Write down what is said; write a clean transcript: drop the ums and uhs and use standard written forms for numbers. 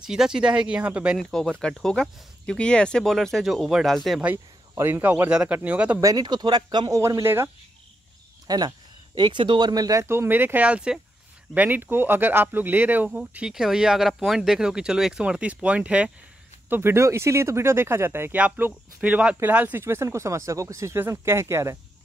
सीधा सीधा है कि यहाँ पे बेनेट का ओवर कट होगा, क्योंकि ये ऐसे बॉलर्स है जो ओवर डालते हैं भाई और इनका ओवर ज़्यादा कट नहीं होगा। तो बेनेट को थोड़ा कम ओवर मिलेगा, है ना, 1 से 2 ओवर मिल रहा है। तो मेरे ख्याल से बेनेट को अगर आप लोग ले रहे हो, ठीक है भैया, अगर आप पॉइंट देख रहे हो कि चलो 138 पॉइंट है, तो वीडियो इसीलिए तो वीडियो देखा जाता है कि आप लोग फिलहाल सिचुएशन को समझ सको कि सिचुएशन कह क्या रहा है।